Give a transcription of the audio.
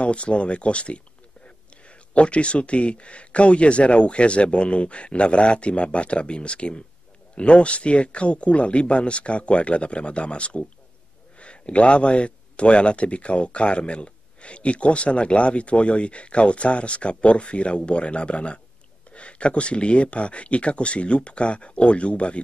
Od slonove kosti. Oči su ti kao jezera u Hezebonu na vratima Batrabimskim. Nos ti je kao kula libanska koja gleda prema Damasku. Glava je tvoja na tebi kao Karmel i kosa na glavi tvojoj kao carska porfira u bore nabrana. Kako si lijepa i kako si ljupka, o ljubavi.